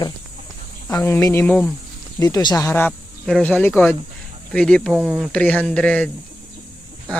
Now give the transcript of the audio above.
Ang minimum dito sa harap. Pero sa likod, pwede pong 300.